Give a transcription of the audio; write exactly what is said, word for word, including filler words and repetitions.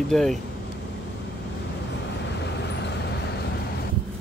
Day.